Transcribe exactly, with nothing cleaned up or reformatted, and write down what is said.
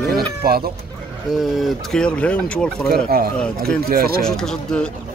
كاين بادو. التكير لهي ونتوا الأخرى. آه كاين الفروج وثلاثة.